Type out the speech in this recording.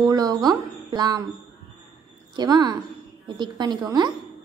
பூலோகம் லாம். ஓகேவா? டிக் பண்ணிக்கோங்க.